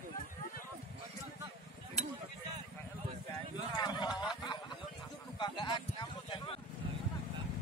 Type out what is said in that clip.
Itu kebanggaan kamu.